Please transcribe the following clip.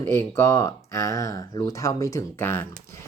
เองก็รู้เท่าไม่ถึงการ